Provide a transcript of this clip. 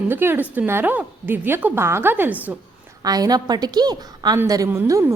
ఎందుకు ఏడుస్తున్నారో దివ్యకు బాగా తెలుసు. అయినప్పటికీ అందరి ముందు.